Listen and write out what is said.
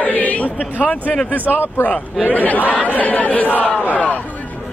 With the content of this opera. With the content of this opera.